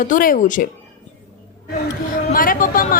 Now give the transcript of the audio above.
જતું રહેવું છે. મારા પપ્પા.